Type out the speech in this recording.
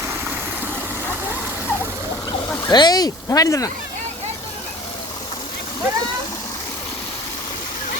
এই, ফেলাই দিল না।